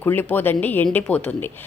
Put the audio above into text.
కుళ్ళిపోదండి, ఎండిపోతుంది.